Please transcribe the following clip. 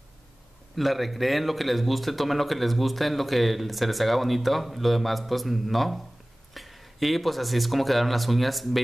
La recreen lo que les guste, tomen lo que les guste, lo que se les haga bonito, lo demás pues no. Y pues así es como quedaron las uñas.